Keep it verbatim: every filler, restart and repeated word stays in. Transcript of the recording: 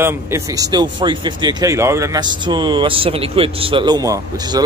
Um, if it's still three fifty a kilo, then that's two, that's seventy quid just at lawnmower, which is a